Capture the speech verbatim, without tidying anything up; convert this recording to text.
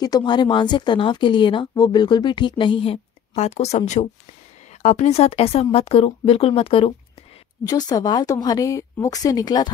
कि तुम्हारे मानसिक तनाव के लिए ना वो बिल्कुल भी ठीक नहीं है। बात को समझो, अपने साथ ऐसा मत करो, बिल्कुल मत करो। जो सवाल तुम्हारे मुख से निकला था।